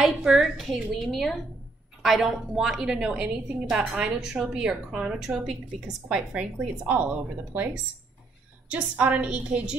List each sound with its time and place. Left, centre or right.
0.0 s a woman's voice: centre